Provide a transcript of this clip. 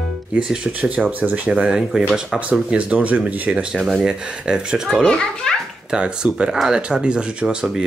Jest jeszcze trzecia opcja ze śniadaniami, ponieważ absolutnie zdążymy dzisiaj na śniadanie w przedszkolu. Tak? Tak, super, ale Charlie zażyczyła sobie